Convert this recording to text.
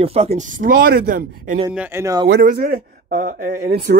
You fucking slaughtered them. And then, what was it? An insurrection.